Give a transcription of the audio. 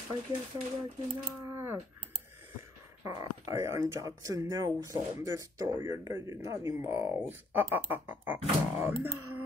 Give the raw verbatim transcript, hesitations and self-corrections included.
I guess I enough. I am Jackson Nelson, destroyer the animals. Ah, ah, ah, ah, ah, ah, no.